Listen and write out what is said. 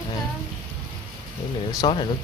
Đây. Nước này nước sốt này nước.